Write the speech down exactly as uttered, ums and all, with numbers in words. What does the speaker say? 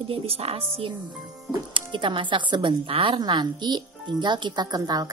Dia bisa asin. Kita masak sebentar, nanti tinggal kita kentalkan.